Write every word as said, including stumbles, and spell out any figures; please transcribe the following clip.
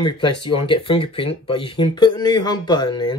Replace it, you won't get fingerprint, but you can put a new home button in.